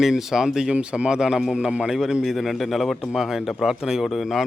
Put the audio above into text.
சாந்தியும் சமாதானமும் நம் அனைவரும் மீது நன்று நிலவட்டுமாக என்ற பிரார்த்தனையோடு நான்.